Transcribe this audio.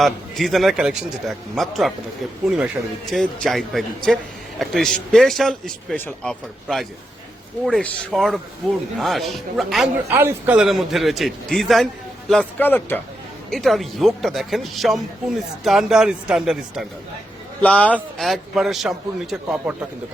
Designer collection, যেটা একমাত্র আপনাদেরকে পূর্ণিমা শাড়ি দিচ্ছে, জাহিদ ভাই দিচ্ছে একটা special special offer প্রাইজে। ওরে সর্বনাশ, পুরো আঙ্গুর আলিফ কালারের মধ্যে রয়েছে ডিজাইন প্লাস কালারটা। এটার ইয়োকটা দেখেন, সম্পূর্ণ standard standard standard, plus একবারে সম্পূর্ণ নিচে কপারটা কিন্তু।